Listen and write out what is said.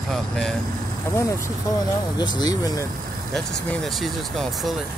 Pump, man. I wonder if she's pulling out and just leaving it. That just means that she's just gonna fill it.